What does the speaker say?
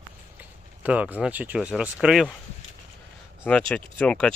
Так, значить, ось розкрив. Значить, в цьому.